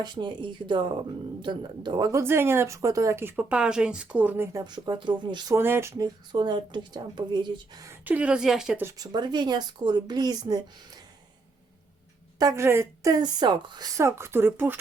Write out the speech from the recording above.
Właśnie ich do łagodzenia na przykład o jakichś poparzeń skórnych, na przykład również słonecznych chciałam powiedzieć, czyli rozjaśnia też przebarwienia skóry, blizny. Także ten sok, który puszcza